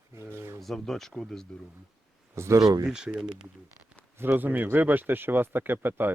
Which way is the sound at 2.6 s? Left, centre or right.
Right.